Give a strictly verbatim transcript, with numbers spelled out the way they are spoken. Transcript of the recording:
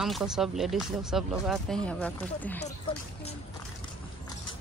हमको सब लेडीज लोग सब लोग आते हैं, योगा करते हैं।